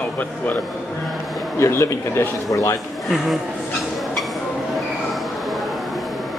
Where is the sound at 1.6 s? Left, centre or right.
Left.